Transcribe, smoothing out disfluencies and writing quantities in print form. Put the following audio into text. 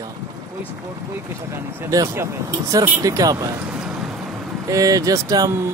کوئی سپورٹ، کوئی کشا کائنی، صرف ݙیکھو، ٹکیا پئے۔ صرف ٹکیا پئے۔ اے جس ٹائم۔